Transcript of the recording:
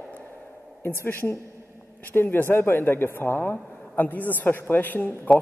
Inzwischen stehen wir selber in der Gefahr, an dieses Versprechen